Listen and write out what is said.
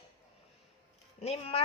นิ่มมาก